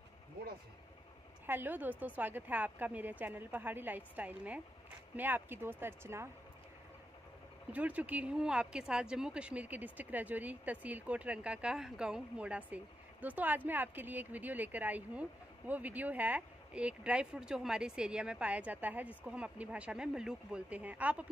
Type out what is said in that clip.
मोड़ा से। हेलो दोस्तों, स्वागत है आपका मेरे चैनल पहाड़ी लाइफस्टाइल में। मैं आपकी दोस्त अर्चना जुड़ चुकी हूँ आपके साथ जम्मू कश्मीर के डिस्ट्रिक्ट राजौरी, तहसील कोटरंका का गांव मोड़ा से। दोस्तों, आज मैं आपके लिए एक वीडियो लेकर आई हूँ। वो वीडियो है एक ड्राई फ्रूट जो हमारे इस एरिया में पाया जाता है, जिसको हम अपनी भाषा में मलूक बोलते हैं। आप अपनी